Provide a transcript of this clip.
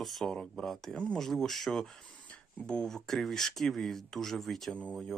140 брати. Ну, можливо, що був кривий шків і дуже витягнуло його.